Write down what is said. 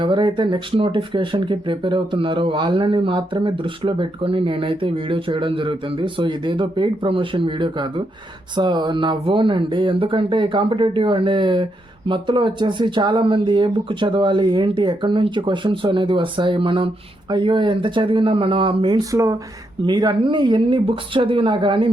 ఎవరైతే నెక్స్ట్ నోటిఫికేషన్కి ప్రిపేర్ అవుతున్నారో వాళ్ళని మాత్రమే దృష్టిలో పెట్టుకొని నేనైతే వీడియో చేయడం జరుగుతుంది. సో ఇదేదో paid promotion video కాదు, సో నా ఓన్ అండి. ఎందుకంటే కాంపిటేటివ్ అనే మత్తులో వచ్చేసి చాలామంది ఏ బుక్ చదవాలి, ఏంటి, ఎక్కడి నుంచి క్వశ్చన్స్ అనేది వస్తాయి, మనం అయ్యో ఎంత చదివినా మనం ఆ మెయిన్స్లో మీరు అన్ని ఎన్ని బుక్స్ చదివినా కానీ.